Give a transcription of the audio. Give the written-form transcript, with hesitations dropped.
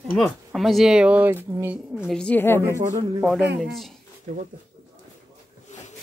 अम्मा जी, वो मिर्ची है, पाउडर मिर्ची।